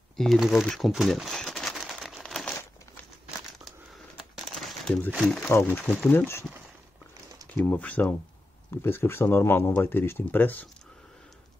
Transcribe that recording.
E a nível dos componentes, temos aqui alguns componentes. Aqui uma versão, eu penso que a versão normal não vai ter isto impresso.